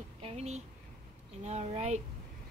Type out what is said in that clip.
Ernie. I know, right?